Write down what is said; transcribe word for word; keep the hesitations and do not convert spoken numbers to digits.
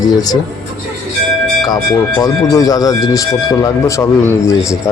দিয়েছে। কাপড়, ফল, পুজোয় যা যা জিনিসপত্র লাগবে সবই উনি দিয়েছে।